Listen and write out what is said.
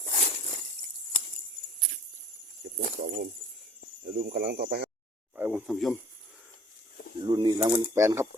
เก็บลงต่อผม เดี๋ยวดูกันหลังต่อไปครับ ไปผมท่านผู้ชม รุ่นนี้รังเป็นแปลนครับ